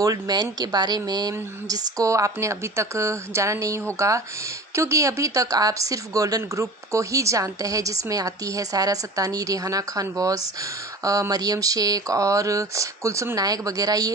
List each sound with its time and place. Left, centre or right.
0.0 s speech: right
13.4 s speech: right